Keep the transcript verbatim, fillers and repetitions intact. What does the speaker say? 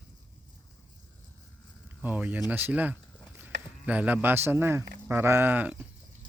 Oh, yan na sila. Lalabasan na para.